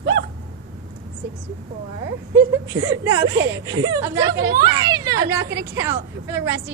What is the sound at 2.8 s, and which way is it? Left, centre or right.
A woman's voice, centre.